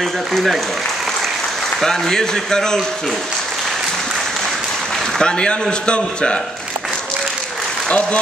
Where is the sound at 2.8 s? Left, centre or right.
Centre.